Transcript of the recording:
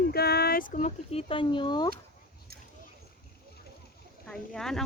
Guys, kung makikita nyo. Ayan, ang